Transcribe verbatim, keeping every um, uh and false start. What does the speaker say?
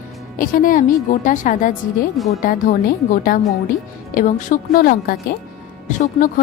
এখানে আমি গোটা সাদা জিরে, গোটা ধনে, গোটা মৌরি এবং শুকনো লঙ্কাকে শুকনো।